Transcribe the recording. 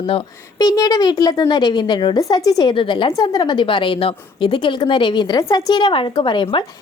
പിന്നീട് വീട്ടിലെത്തുന്ന രവീന്ദ്രനോട് സച്ചി ചെയ്തതെല്ലാം ചന്ദ്രമതി പറയുന്നു. ഇത് കേൾക്കുന്ന രവീന്ദ്രൻ സച്ചിനെ വഴക്ക് പറയുമ്പോൾ